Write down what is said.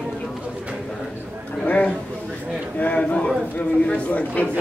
Yeah, I know what the feeling is like.